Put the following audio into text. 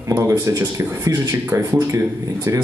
Много всяческих фишечек, кайфушки, интересно.